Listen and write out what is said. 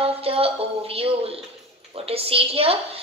Of the ovule. What is seed here?